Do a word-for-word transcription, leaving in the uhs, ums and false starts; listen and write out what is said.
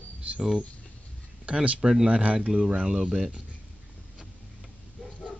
So kind of spreading that hot glue around a little bit.